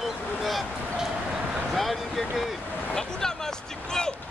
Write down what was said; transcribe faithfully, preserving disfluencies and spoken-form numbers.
Zaali ngege. Kaguta must go.